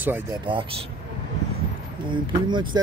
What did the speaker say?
Inside that box. And pretty much that.